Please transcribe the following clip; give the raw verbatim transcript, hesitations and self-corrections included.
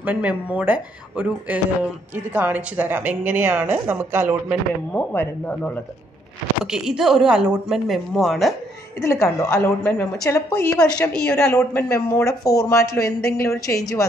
മെമ്മോയുടെ ഒരു ഇത് കാണിച്ചു തരാം, എങ്ങനെയാണ് നമുക്ക് അലോട്ട്മെൻറ്റ് മെമ്മോ വരുന്നതെന്നുള്ളത്. ഓക്കെ, ഇത് ഒരു അലോട്ട്മെൻറ്റ് മെമ്മോ ആണ്. ഇതിൽ കണ്ടോ അലോട്ട്മെൻറ്റ് മെമ്മോ. ചിലപ്പോൾ ഈ വർഷം ഈ ഒരു അലോട്ട്മെൻറ്റ് മെമ്മോയുടെ ഫോർമാറ്റിലോ എന്തെങ്കിലും ഒരു ചേഞ്ച്.